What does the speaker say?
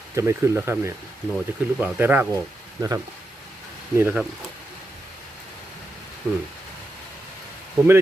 จะไม่ขึ้นแล้วครับเนี่ยหน่อจะขึ้นหรือเปล่าแต่รากออกนะครับ นี่นะครับ ผมไม่ได้